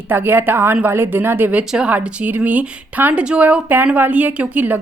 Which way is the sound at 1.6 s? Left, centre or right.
Right.